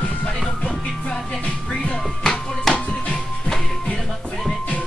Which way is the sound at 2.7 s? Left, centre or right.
Centre.